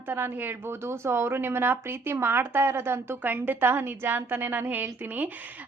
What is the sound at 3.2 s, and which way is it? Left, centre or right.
A woman's voice, right.